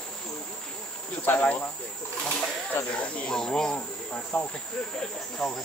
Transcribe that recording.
是白来吗？我烧 OK，烧 OK。